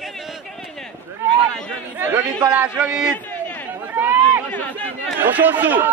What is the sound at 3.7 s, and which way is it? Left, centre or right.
Chatter, right.